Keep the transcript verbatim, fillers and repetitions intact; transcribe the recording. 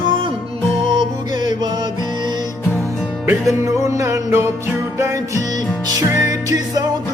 မောဘူးခဲ့ပါသည်ဗိတနုနန္တော်ဖြူတိုင်းဖြီရွှေထီဆောင်။